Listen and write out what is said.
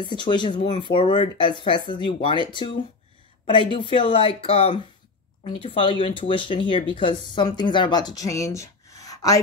The situation's moving forward as fast as you want it to. But I do feel like you need to follow your intuition here because some things are about to change. I